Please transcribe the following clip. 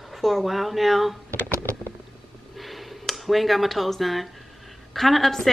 For a while now. We ain't got my toes done. Kind of upset.